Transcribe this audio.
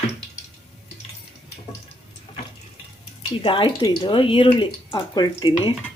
ಇದಾಯಿತು. ಇದು ಈರುಳ್ಳಿ ಹಾಕ್ಕೊಳ್ತೀನಿ.